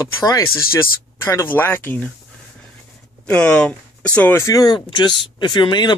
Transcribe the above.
The price is just kind of lacking. So if your main